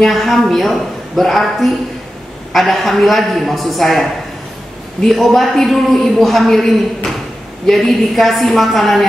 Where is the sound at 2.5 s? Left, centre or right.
Centre.